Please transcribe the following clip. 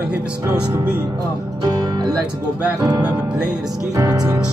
Hip is close to me. I like to go back and remember play the scheme. Take.